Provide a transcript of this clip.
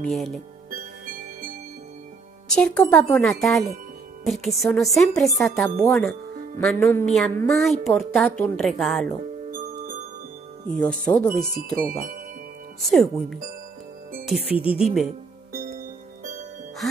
Miele. Cerco Babbo Natale perché sono sempre stata buona, ma non mi ha mai portato un regalo. Io so dove si trova. Seguimi. Ti fidi di me?